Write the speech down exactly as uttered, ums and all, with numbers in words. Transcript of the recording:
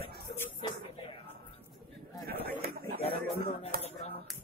गरम बंद होने.